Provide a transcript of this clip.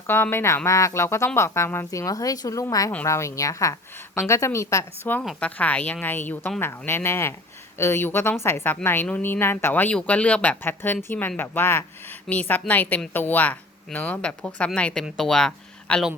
ก็ไม่หนาวมาก เราก็ต้องบอกตามความจริงว่าเฮ้ยชุดลูกไม้ของเราอย่างเงี้ยค่ะ มันก็จะมีช่วงของตะข่ายยังไง you ต้องหนาวแน่ๆ เออ you ก็ต้องใส่ซับในนู่นนี่นั่น แต่ว่า you ก็เลือกแบบ pattern ที่มันแบบว่ามีซับในเต็มตัวเนอะแบบพวกซับในเต็มตัว อารมณ์